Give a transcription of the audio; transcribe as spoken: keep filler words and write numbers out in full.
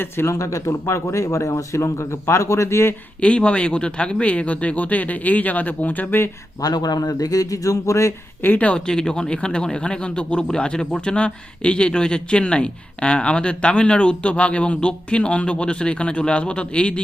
শ্রীলঙ্কাকে তোলপাড় করে এবারে আমার শ্রীলঙ্কাকে পার করে দিয়ে এইভাবে এগোতে থাকবে, এগোতে এগোতে এটা এই জায়গাতে পৌঁছাবে। ভালো করে আপনাদের দেখে দিচ্ছি জুম করে। এইটা হচ্ছে কি, যখন এখানে দেখুন, এখানে কিন্তু পুরোপুরি আছড়ে পড়ছে না। এই যে এটা হচ্ছে চেন্নাই, আমাদের তামিলনাড়ুর উত্তর ভাগ এবং দক্ষিণ অন্ধ্রপ্রদেশের এখানে চলে আসবো, অর্থাৎ এই দিক।